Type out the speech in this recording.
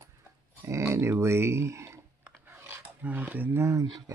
Anyway, natin na.